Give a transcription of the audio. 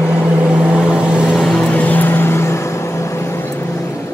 (no speech)